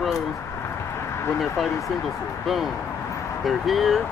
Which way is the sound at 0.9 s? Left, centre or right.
Left.